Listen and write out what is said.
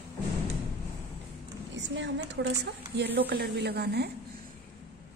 इसमें हमें थोड़ा सा येलो कलर भी लगाना है।